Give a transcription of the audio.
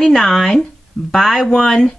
Buy one,